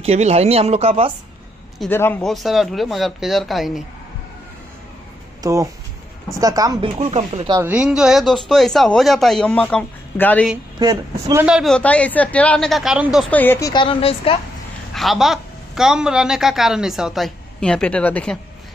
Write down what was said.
Cable है नहीं हम लोग का पास, इधर हम बहुत सारा ढूंढे मगर फेजर का है नहीं। तो इसका काम बिल्कुल कंप्लीट। और रिंग जो है दोस्तों ऐसा हो जाता है यम्मा का गाड़ी, फिर स्प्लेंडर भी होता है ऐसे टेढ़ा आने का कारण दोस्तों एक ही कारण है इसका, हवा कम रहने का कारण ऐसा होता है। यहाँ पे टेढ़ा देखें।